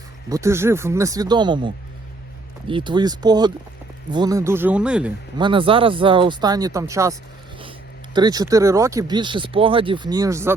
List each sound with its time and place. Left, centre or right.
0.3 s speech: centre
5.4 s speech: centre